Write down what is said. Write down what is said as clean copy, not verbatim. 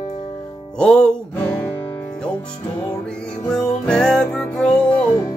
Oh no, the old story will never grow old.